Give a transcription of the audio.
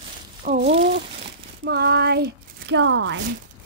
Oh my god.